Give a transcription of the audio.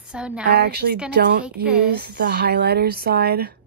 So now I actually don't use the highlighter side.